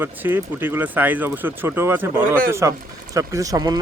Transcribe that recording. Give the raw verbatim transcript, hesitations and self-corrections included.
পাচ্ছি পুঁটিগুলোর সাইজ অবশ্য ছোটও আছে, বড় আছে, সব সবকিছু সমন্বয়।